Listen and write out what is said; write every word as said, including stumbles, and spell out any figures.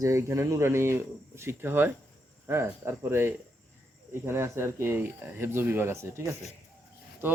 যে এখানে নুরানি শিক্ষা হয়, হ্যাঁ, তারপরে এখানে আছে আর কি হেফজ বিভাগ আছে, ঠিক আছে। তো।